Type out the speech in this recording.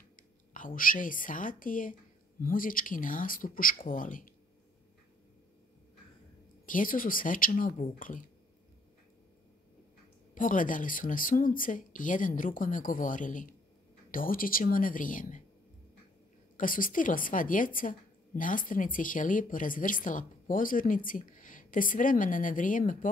A u 6 sati je muzički nastup u školi. Djecu su svečano obukli. Pogledali su na sunce i jedan drugome govorili: doći ćemo na vrijeme. Kad su stigla sva djeca, nastavnica ih je lijepo razvrstala po pozornici, te s vremena na vrijeme.